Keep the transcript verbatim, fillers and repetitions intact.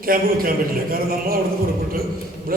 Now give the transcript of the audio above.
Camp വെക്കാൻ പറ്റില്ല. കാരണം നമ്മൾ അവിടെ നിന്ന് പുറപ്പെട്ട് ഇവിടെ.